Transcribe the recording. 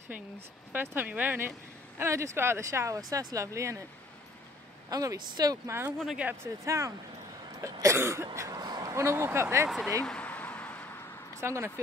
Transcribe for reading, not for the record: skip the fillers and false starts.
Things. First time you're wearing it, and I just got out of the shower, so that's lovely, isn't it? I'm gonna be soaked, man. I want to get up to the town. I want to walk up there today, so I'm gonna feel.